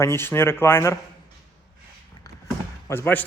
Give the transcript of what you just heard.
Механічний реклайнер. Ось бачите.